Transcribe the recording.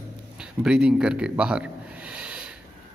Breathing करके बाहर।